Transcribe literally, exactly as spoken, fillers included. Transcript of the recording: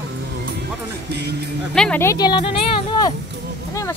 Mấy mà đi chơi lo đó nè thôi.